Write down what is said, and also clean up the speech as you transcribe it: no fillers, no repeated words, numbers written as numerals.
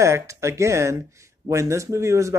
Again, when this movie was about